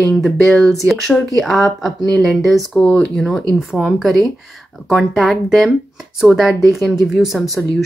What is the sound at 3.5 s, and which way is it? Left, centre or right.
A woman's voice, centre.